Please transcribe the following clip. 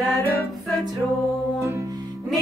Upp för trån.